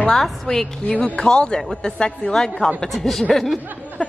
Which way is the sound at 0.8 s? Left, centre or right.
Left.